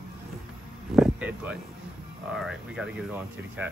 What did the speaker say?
Headbutt. All right, we got to get it on, kitty cat.